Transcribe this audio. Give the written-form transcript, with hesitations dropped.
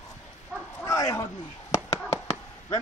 To je hodný.